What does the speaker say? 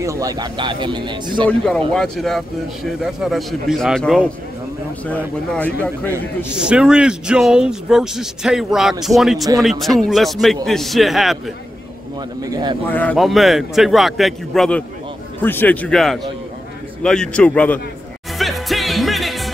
Feel like I got him in that. You know, you gotta watch it after and shit. That's how that shit be sometimes. I go. You know what I'm saying? But nah, he got crazy good shit. Serius Jones versus Tay Roc 2022. Let's make this shit happen. We want to make it happen. My man, Tay Roc, thank you, brother. Appreciate you guys. Love you too, brother. 15 minutes.